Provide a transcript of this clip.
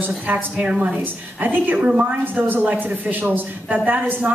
of taxpayer monies. I think it reminds those elected officials that that is not